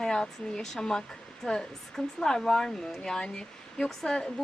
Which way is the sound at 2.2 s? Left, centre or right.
Centre.